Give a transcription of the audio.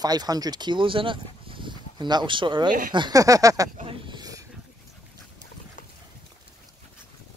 500 kilos in it, and that'll sort her out.